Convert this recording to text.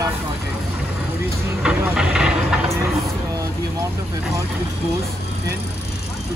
Project. What you see here is the amount of effort which goes in.